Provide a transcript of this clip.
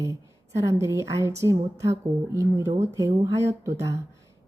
사람들이 알지 못하고 임의로 대우하였도다.